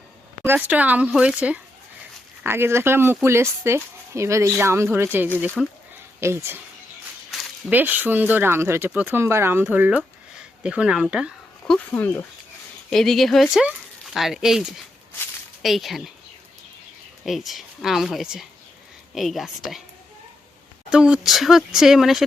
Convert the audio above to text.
গাছটা আম হয়েছে, আগে তো দেখলাম মুকুল এসছে, এবার এই যে আম ধরেছে। এই যে দেখুন, এই যে বেশ সুন্দর আম ধরেছে, প্রথমবার আম ধরলো। দেখুন আমটা খুব সুন্দর, এইদিকে হয়েছে আর এই যে এইখানে এই যে আম হয়েছে এই গাছটায়। তো উচ্ছে হচ্ছে, মানে সে।